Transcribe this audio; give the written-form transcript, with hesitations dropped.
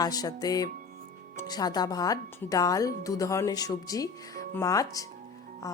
তার সাথে সাদা ভাত, ডাল, দু ধরনের সবজি, মাছ।